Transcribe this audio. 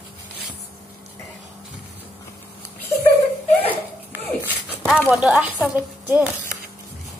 Ah, bodoh ah, sobek deh.